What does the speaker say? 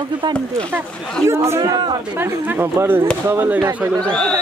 पर्दैन, सबैलाई कहाँ सकिन्छ।